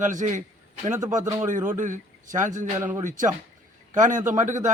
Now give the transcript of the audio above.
కలిసి వినతి పత్రం కూడా ఈ రోడ్డు శాంక్షన్ చేయాలని కూడా ఇచ్చాం. కానీ ఇంత మటుకు.